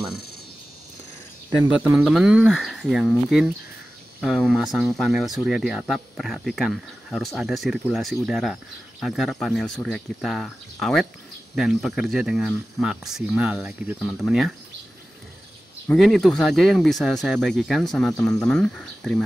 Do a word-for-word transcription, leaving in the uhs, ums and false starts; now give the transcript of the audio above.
Dan buat teman-teman yang mungkin e, memasang panel surya di atap, perhatikan harus ada sirkulasi udara agar panel surya kita awet dan bekerja dengan maksimal gitu teman-teman ya. Mungkin itu saja yang bisa saya bagikan sama teman-teman. Terima